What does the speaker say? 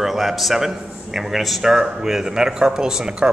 We're at lab 7, and we're going to start with the metacarpals and the carpals.